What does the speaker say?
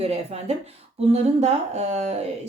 Göre efendim. Bunların da